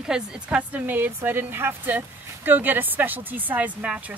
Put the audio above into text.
Because it's custom made, so I didn't have to go get a specialty sized mattress.